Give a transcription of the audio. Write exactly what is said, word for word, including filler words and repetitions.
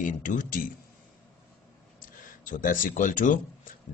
Into T. So that's equal to.